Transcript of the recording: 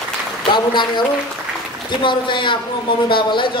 बाबु नानीहरू, तिमीहरू चाहिँ आफ्नो मम्मी बाबालाई।